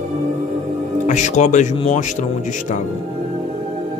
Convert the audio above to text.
As cobras mostram onde estavam.